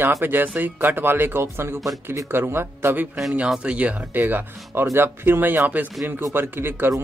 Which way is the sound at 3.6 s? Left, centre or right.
Right.